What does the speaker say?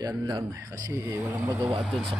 Yan lang kasi walang magawa dun sa